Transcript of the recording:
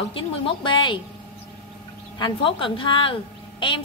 91B, thành phố Cần Thơ. Em.